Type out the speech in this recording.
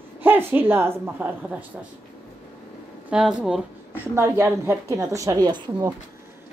Her şey lazım arkadaşlar. Lazım olur. Şunlar yarın hep yine dışarıya su mu?